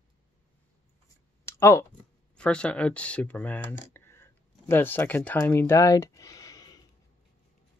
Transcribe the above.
Oh, first one, it's Superman. The second time he died.